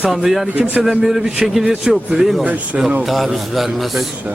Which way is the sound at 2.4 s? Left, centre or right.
Right.